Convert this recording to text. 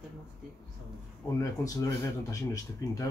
Unë e konsideroj veten tash në shtëpinë.